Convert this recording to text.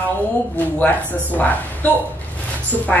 Mau buat sesuatu supaya